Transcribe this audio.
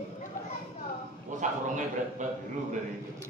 Oh, sak urunge berarti biru berarti.